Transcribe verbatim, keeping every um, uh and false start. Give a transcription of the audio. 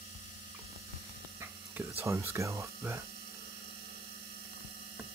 Get the time scale off a bit.